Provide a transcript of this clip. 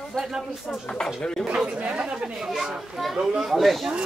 Allee.